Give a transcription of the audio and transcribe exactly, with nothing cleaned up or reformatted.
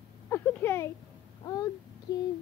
Okay, I'll give.